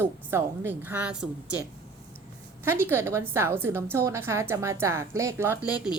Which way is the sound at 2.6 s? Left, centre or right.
Centre.